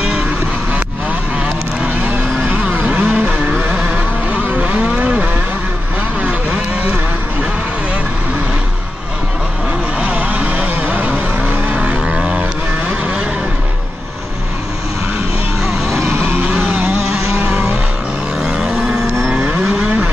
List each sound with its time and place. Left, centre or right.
1.8 s vehicle: right
9.9 s vehicle: right
16.0 s vehicle: right
16.9 s vehicle: centre